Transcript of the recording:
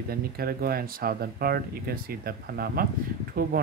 The Nicaragua and southern part. You can see the Panama, two.